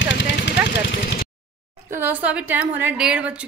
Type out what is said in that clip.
चलते हैं सीधा घर पे। तो दोस्तों अभी टाइम हो रहा है 1:30 बज।